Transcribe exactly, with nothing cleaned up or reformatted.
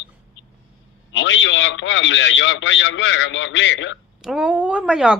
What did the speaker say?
ไม่หยอกพร้อมเลยหยอกไปหยอกมาก็บอกเลขเนาะ โอ้ยมาหยอก